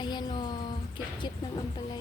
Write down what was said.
Ayan o, cute-cute ng ampalaya.